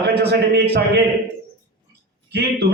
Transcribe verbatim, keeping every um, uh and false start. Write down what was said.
पालकांच्यासाठी मी एक सांगेन की तुम्ही.